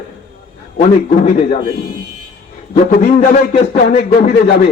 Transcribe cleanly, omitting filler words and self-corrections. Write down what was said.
অনেক গভীরে যাবে, যতদিন যাবে এই কেসটা অনেক গভীরে যাবে।